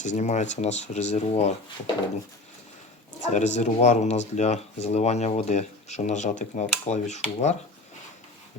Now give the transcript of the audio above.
Знімається у нас резервуар, походу. Це резервуар у нас для заливання води. Якщо нажати на клавішу вверх,